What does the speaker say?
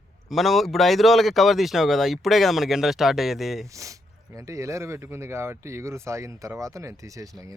మనం ఇప్పుడు 5 రోజులకి కవర్ తీసినావు కదా, ఇప్పుడే కదా మనకి ఎండలు స్టార్ట్ అయ్యేది. అంటే ఎలేరు పెట్టుకుంది కాబట్టి ఎగురు సాగిన తర్వాత నేను తీసేసిన.